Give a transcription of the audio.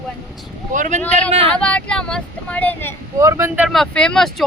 પોરબંદરમાં માવા આટલા મસ્ત મળે ને. પોરબંદરમાં ફેમસ.